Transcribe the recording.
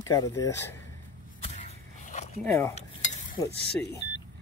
Out of this. Now, let's see.